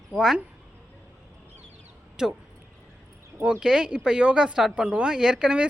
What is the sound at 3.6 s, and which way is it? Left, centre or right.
Speech, centre.